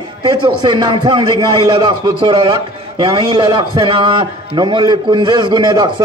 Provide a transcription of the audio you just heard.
ཏེ་ཙོགས་སེ་ནང་ཚང་ཞིག་ང་ཨི་ལ་དྭགས་པོ་ཚོར་ར་རག། ཡང་ཨི་ལ་དྭགས་སེ་ནང་ནོ་མོ་ལེ་ཀུན་མཛེས་གུན་ནེ་དག་ས།